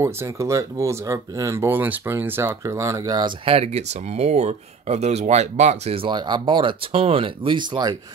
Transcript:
Sports and Collectibles up in Boiling Springs, South Carolina, guys. I had to get some more of those white boxes. Like, I bought a ton, at least like